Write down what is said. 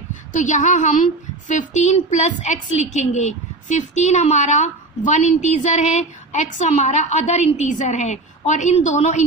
तो यहाँ हम 15 प्लस x लिखेंगे। 15 हमारा वन इंटीजर है, x हमारा अदर इंटीजर है और इन दोनों।